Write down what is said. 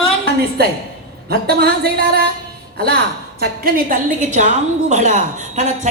ఇస్తాయి. భక్త మహాశైలారా, అలా చక్కని తల్లికి చాంగుబళ తన.